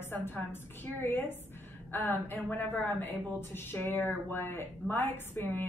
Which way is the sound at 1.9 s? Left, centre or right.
Left.